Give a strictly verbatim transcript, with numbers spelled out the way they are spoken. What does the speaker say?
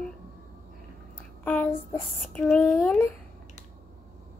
As the screen.